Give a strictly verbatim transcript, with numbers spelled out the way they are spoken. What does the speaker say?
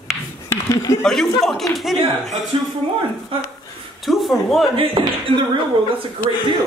Are you fucking kidding me? Yeah, a two for one. Uh, Two for one? In, in, in the real world, that's a great deal.